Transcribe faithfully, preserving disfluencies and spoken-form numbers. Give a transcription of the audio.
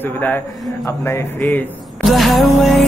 सुविधा है, अपना ये फ्रिज।